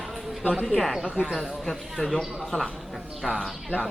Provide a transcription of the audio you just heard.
ตัวที่แก่ก็คือจะยกสลับกับ